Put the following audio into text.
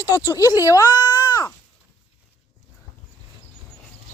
Tau txug ib hlis as.